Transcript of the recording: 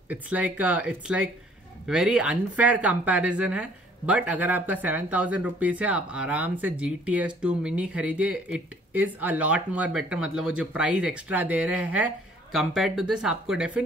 It's like very unfair comparison है। But अगर आपका 7,000 रुपीज है, आप आराम से GTS 2 mini खरीदिए। It is a lot more better. मतलब वो जो प्राइस एक्स्ट्रा दे रहे हैं compare to this, आपको डेफिनेटली।